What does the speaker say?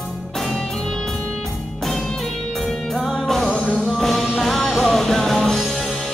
I walk alone, I walk alone.